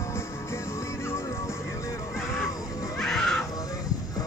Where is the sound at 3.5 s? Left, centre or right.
Left.